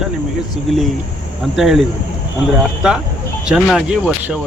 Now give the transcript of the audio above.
ನಿಮಗೆ ಸಿಗಲಿ ಅಂತ ಹೇಳಿದರು. ಅಂದರೆ ಅರ್ಥ, ಚೆನ್ನಾಗಿ ವರ್ಷ.